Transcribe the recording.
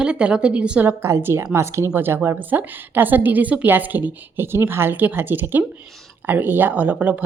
তেলতে দি দিছোঁ অলপ কালজিৰা। মাছখিনি ভজা হোৱাৰ পিছত তাৰপাছত দি দিছোঁ পিঁয়াজখিনি। সেইখিনি ভালকৈ ভাজি থাকিম আৰু এয়া অলপ অলপ।